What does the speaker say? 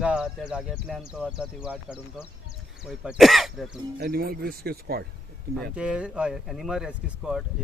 त्या जाग्यांतल्यान तो आतां ती वाट काडून तो वयपाचो प्रयत्न. Animal rescue squad. आमचे हय, animal rescue squad.